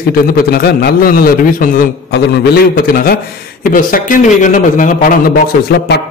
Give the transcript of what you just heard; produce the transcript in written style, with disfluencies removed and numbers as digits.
கிட்ட இருந்து பார்த்தீங்கன்னாக்கா நல்ல நல்ல ரிவ்யூஸ் வந்தது. அதோட விளைவு பார்த்தீங்கன்னாக்கா இப்போ செகண்ட் வீக்கெண்ட் பார்த்தீங்கன்னா படம் வந்து பாக்ஸ் ஆஃபீஸில்.